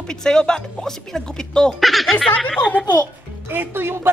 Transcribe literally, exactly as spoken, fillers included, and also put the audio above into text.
Sa'yo, bakit mo kasi pinagupit to? Eh sabi mo umupo. Ito yung